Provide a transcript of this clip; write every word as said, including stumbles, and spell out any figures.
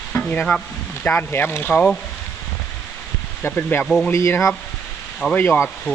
นี่นะครับ จานแถมของเขา จะเป็นแบบวงรีนะครับ เอาไว้หยอดถั่ว